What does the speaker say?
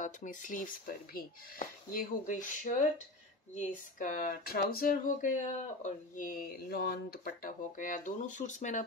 साथ में स्लीव्स पर भी। ये हो गई शर्ट, ये इसका ट्राउज़र हो गया और ये लॉन दुपट्टा हो गया। दोनों सूट्स मैंने।